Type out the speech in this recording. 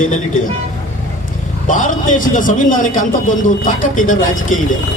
ಜೈಲಲ್ಲಿ ಇಟ್ಟಿದ್ದಾರೆ. ಭಾರತ ದೇಶದ ಸಂವಿಧಾನಕ್ಕೆ ಅಂಥದ್ದೊಂದು ತಾಕತ್ತಿದೆ, ರಾಜಕೀಯ ಇದೆ.